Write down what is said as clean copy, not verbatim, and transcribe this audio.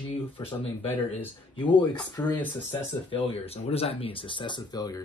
You for something better is you will experience successive failures. And what does that mean, successive failures?